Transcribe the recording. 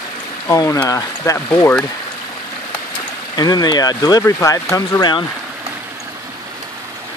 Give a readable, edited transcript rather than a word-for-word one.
On that board, and then the delivery pipe comes around.